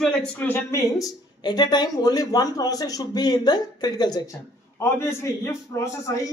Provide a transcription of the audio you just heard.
Exclusion means at a time only one process should be in the critical section. Obviously, if process I